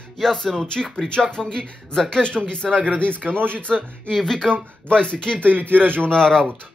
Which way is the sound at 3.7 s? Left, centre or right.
Centre.